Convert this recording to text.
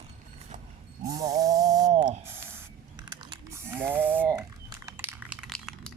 มอ มอ